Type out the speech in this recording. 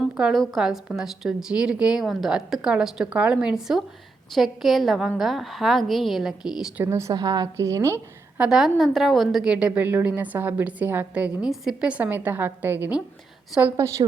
ಕಾಳು, ಕಾಲು ಸ್ಪೂನಷ್ಟು ಜೀರಿಗೆ, ಒಂದು 10 ಕಾಳಷ್ಟು ಕಾಳು ಮೆಣಸು, ಚಕ್ಕೆ, ಲವಂಗ ಹಾಗೆ ಏಲಕ್ಕಿ ಇಷ್ಟನ್ನು ಸಹ ಹಾಕಿದ್ದೀನಿ. ಅದಾದ ನಂತರ ಒಂದು ಗೆಡ್ಡೆ ಬೆಳ್ಳುಳ್ಳಿನ ಸಹ ಬಿಡಿಸಿ ಹಾಕ್ತಾಯಿದ್ದೀನಿ, ಸಿಪ್ಪೆ ಸಮೇತ ಹಾಕ್ತಾಯಿದ್ದೀನಿ. ಸ್ವಲ್ಪ.